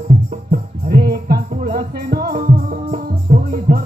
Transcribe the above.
ରେ କାଙ୍କୁଳା ସେନ।